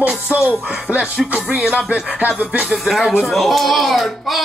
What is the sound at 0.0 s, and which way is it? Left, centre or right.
Music, right.